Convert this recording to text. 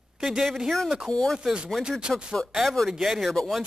Okay, David, here in the Kawarthas, winter took forever to get here, but once